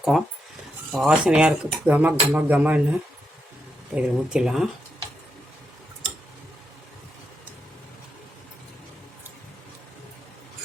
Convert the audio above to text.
இருக்கும், வாசனையாக இருக்குது, கம கம கமன்னு. இப்போ இதில் ஊற்றிடலாம்.